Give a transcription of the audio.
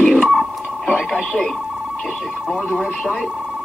Like I say, just explore the website.